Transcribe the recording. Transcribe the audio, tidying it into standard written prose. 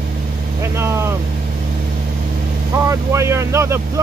And hardwire another plug.